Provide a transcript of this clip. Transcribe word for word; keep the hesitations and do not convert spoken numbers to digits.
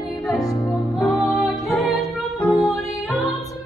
Vegetable market from morning up to.